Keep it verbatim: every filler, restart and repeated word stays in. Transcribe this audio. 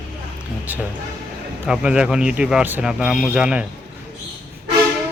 আচ্ছা, তো আপনি যে এখন ইউটিউবে আসছেন, আপনার আম্মু জানে?